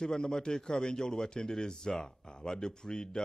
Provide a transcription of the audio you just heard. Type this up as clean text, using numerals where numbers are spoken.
Bannamateeka ab'enjawulo batenderezza abadde pulida.